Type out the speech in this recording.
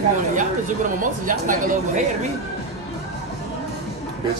Y'all was drinking mimosas. Y'all like a little ahead of me. Bitch.